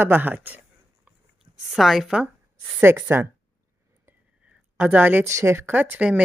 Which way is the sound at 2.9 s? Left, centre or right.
Right.